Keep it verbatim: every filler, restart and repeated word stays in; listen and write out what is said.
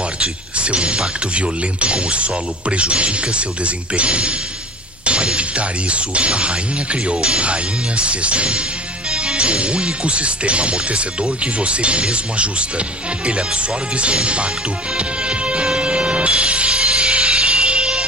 Forte, seu impacto violento com o solo prejudica seu desempenho. Para evitar isso, a rainha criou Rainha System. O único sistema amortecedor que você mesmo ajusta. Ele absorve seu impacto.